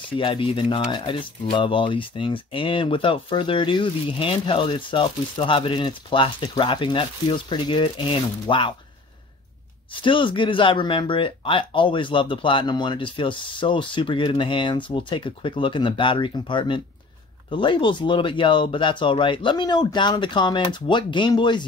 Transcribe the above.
CIB than not. I just love all these things. And without further ado, the handheld itself, we still have it in its plastic wrapping. That feels pretty good. And wow. Still as good as I remember it. I always love the Platinum one. It just feels so super good in the hands. We'll take a quick look in the battery compartment. The label's a little bit yellow, but that's all right. Let me know down in the comments what Game Boys